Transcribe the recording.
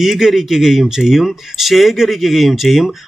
സ്വീകരിക്കുകയും ചെയ്യും, ശേഖരിക്കുകയും ചെയ്യും.